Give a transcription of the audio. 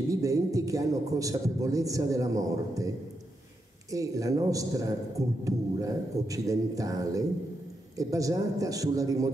Viventi che hanno consapevolezza della morte, e la nostra cultura occidentale è basata sulla